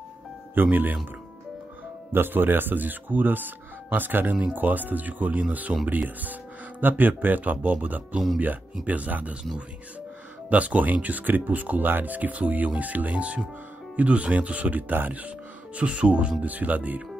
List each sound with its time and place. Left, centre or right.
0.6 s speech: right
2.1 s speech: right
10.5 s speech: right